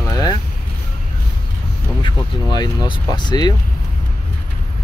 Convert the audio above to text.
Ela é. Vamos continuar aí no nosso passeio.